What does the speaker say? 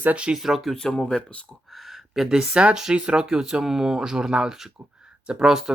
56 років цьому випуску. 56 років цьому журналчику. Це просто.